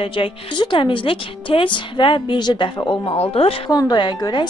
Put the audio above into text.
Xüsusi təmizlik tez və bircə dəfə olmalıdır. Kondoya görə.